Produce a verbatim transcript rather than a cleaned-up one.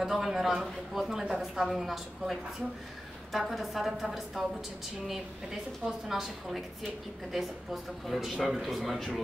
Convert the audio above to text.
Dovoljno rano prepoznali da ga stavimo u našu kolekciju. Tako da sada ta vrsta obuće čini pedeset posto naše kolekcije i pedeset posto količine. Dobro, šta bi to značilo?